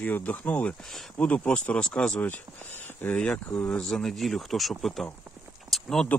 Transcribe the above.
Отдохнули. Буду просто розказувати, як за неділю хто що питав. Ну, от,